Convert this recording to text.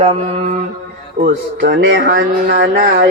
উস্তনে হান্নানা।